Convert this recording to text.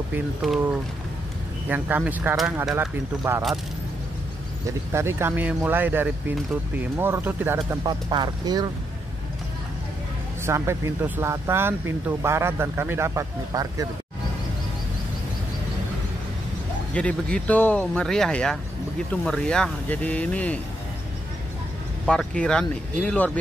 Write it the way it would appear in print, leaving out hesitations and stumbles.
Pintu yang kami sekarang adalah pintu barat. Jadi tadi kami mulai dari pintu timur tuh tidak ada tempat parkir sampai pintu selatan, pintu barat, dan kami dapat nih parkir. Jadi begitu meriah ya, begitu meriah. Jadi ini parkiran ini luar biasa.